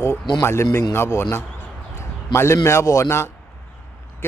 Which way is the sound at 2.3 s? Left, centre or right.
Left.